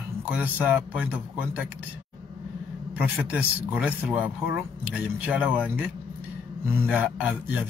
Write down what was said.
Nkozesa point of contact Prophetess Goreth Rwabuhoro, nga ye mukyala wange nga.